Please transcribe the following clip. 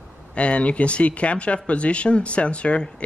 And you can see camshaft position sensor.